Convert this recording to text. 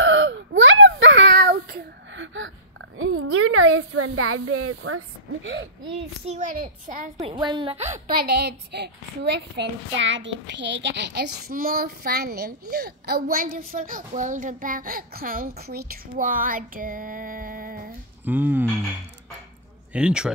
What about, you know this one, Daddy Pig. You see what it says? But it's Griffin, Daddy Pig. It's more funny. A wonderful world about concrete water. Interesting.